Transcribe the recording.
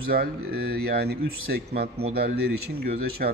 Güzel, yani üst segment modeller için göze çarpan.